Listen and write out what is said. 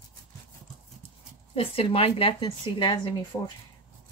بس المي لا تنسي لازم يفور.